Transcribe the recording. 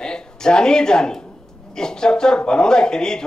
जानी जानी स्ट्रक्चर बनाउँदाखेरि।